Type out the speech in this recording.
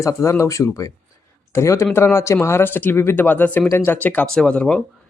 7,900 रुपये. तर हे होते मित्रांनो आजचे महाराष्ट्रातील विविध बाजार समित्यांचे आजचे कापसे बाजारभाव.